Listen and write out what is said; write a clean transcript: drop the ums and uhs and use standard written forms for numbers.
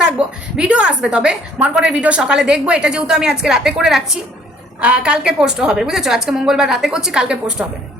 থাকবো, ভিডিও আসবে, তবে মরকটের ভিডিও সকালে দেখবো। এটা যেহেতু আমি আজকে রাতে করে রাখছি, কালকে পোস্ট হবে, বুঝেছো? আজকে মঙ্গলবার রাতে করছি, কালকে পোস্ট হবে।